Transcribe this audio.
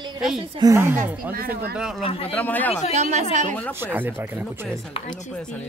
Ey, vamos, ¿dónde se encontraron? ¿Los encontramos allá? Va? ¿Cómo no puede Sale para que no escuche él. Él no puede salir.